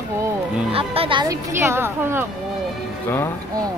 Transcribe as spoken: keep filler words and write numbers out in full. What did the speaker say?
음. 아빠 나도 씻기에도 찍어. 편하고. 진짜? 어.